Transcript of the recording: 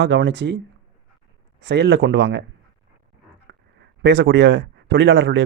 கவனித்து செயலில் கொண்டு வாங்க. பேசக்கூடிய தொழிலாளர்களுடைய.